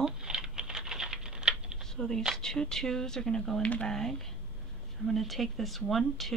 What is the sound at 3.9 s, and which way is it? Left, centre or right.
Speech, centre.